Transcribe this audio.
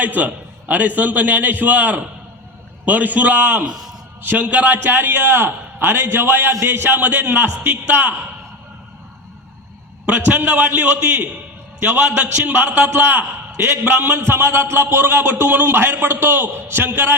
अरे संत ज्ञानेश्वर, परशुराम, शंकराचार्य, अरे जेव्हा या देशामध्ये नास्तिकता प्रचंड वाढली होती तेव्हा दक्षिण भारतातला एक ब्राह्मण समाजातला पोरगा बटू म्हणून बाहेर पडतो. शंकरा.